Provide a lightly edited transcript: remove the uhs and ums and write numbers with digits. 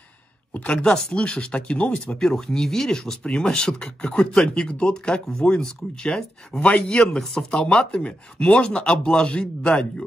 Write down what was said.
Вот когда слышишь такие новости, во-первых, не веришь, воспринимаешь это как какой-то анекдот, как воинскую часть военных с автоматами можно обложить данью.